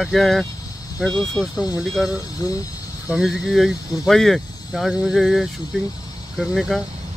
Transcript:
क्या है, मैं तो सोचता हूँ मल्लिकार्जुन स्वामी जी की यही कृपा ही है कि आज मुझे ये शूटिंग करने का।